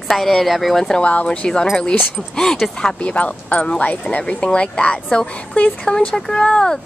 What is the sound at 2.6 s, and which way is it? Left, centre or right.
Speech, centre.